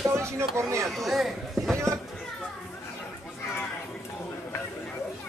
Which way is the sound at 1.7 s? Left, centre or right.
Right.